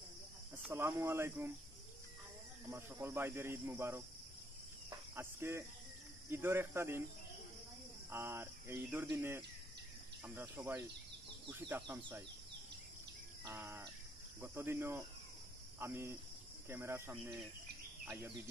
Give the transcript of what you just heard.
আসসালামু আলাইকুম, আমার সকল ভাইদের ঈদ মুবারক। আজকে ঈদর একটা দিন, আর এই ঈদর দিনে আমরা সবাই খুশি থাকতাম চাই। আর গত দিনও আমি ক্যামেরার সামনে আইয়া ভিডিও।